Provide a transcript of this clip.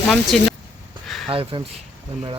మమ్ చిన్న. Hi friends, మేము.